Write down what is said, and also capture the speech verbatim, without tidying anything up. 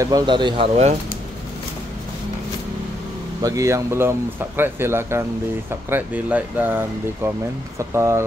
Label dari Harwell. Bagi yang belum subscribe, silakan di subscribe, di like, dan di komen, serta.